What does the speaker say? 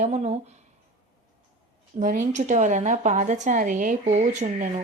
భయమును భరించుట వలన పాదచారియై పోవుచుండెను.